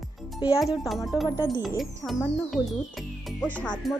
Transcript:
পেঁয়াজ ও টমেটো বাটা দিয়ে সামান্য হলুদ ও স্বাদ মতো।